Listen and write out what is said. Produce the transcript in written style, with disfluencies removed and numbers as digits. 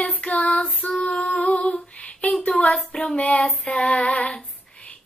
Descanso em tuas promessas.